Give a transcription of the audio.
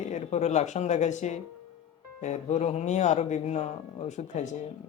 এরপরে লাকসাম দেখাইছি, এরপরে হোমিও আরও বিভিন্ন ওষুধ খাইছি।